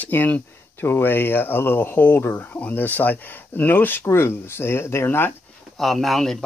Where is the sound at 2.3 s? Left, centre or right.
Centre.